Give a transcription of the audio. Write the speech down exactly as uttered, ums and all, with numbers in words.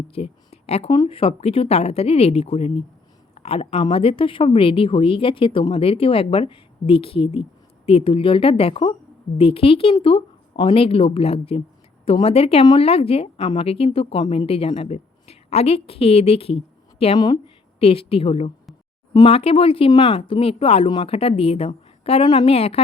এখন সব কিছু তাড়াতাড়ি রেডি করে নিই। আর আমাদের তো সব রেডি হয়েই গেছে, তোমাদেরকেও একবার দেখিয়ে দিই। তেঁতুল জলটা দেখো, দেখেই কিন্তু অনেক লোভ লাগছে। তোমাদের কেমন লাগছে আমাকে কিন্তু কমেন্টে জানাবে। আগে খেয়ে দেখি কেমন টেস্টি হলো। মাকে বলছি, মা তুমি একটু আলু মাখাটা দিয়ে দাও, কারণ আমি একা।